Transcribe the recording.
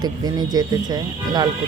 প্রত্যেক দিনই যেতে চায় লালকুঠি।